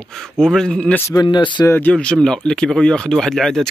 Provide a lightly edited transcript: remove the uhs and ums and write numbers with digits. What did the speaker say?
وبالنسبة للناس ديال الجملة اللي كيبغيو ياخذوا واحد العدد.